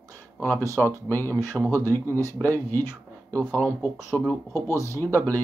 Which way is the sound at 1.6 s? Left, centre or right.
Centre.